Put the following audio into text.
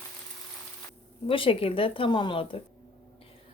Bu şekilde tamamladık.